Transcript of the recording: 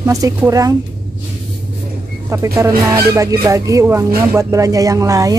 Masih kurang. Tapi karena dibagi-bagi uangnya buat belanja yang lain.